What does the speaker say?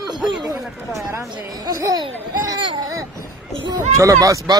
आगे देखे ना, टूटा है, आराम से। चलो बस बस।